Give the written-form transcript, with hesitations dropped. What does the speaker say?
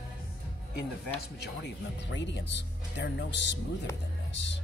In the vast majority of them, the gradients, they're no smoother than this.